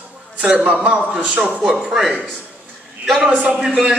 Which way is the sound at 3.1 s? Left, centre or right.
Centre.